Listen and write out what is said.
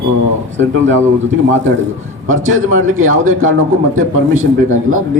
Central ಯಾವುದೋ ಜೊತೆಗೆ ಮಾತಾಡಿದ್ರು. ಪರ್ಚೇಸ್ ಮಾಡಲಿಕ್ಕೆ ಯಾವುದೇ ಕಾರಣಕ್ಕೂ ಮತ್ತೆ ಪರ್ಮಿಷನ್ ಬೇಕಾಗಿಲ್ಲ.